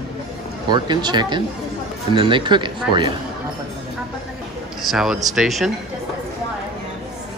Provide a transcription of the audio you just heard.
Pork and chicken, and then they cook it for you. Salad station.